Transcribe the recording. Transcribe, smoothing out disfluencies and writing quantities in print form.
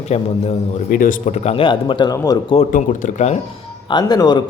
வந்து ஒரு வீடியோஸ் போட்டிருக்காங்க. அது மட்டும் இல்லாமல் ஒரு கோட்டும் கொடுத்துருக்காங்க. அந்த ஒரு.